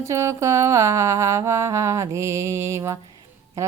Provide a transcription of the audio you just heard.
चुकवावा देवा.